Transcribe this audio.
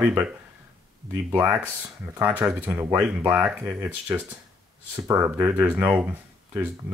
But the blacks and the contrast between the white and black, it's just superb. There's no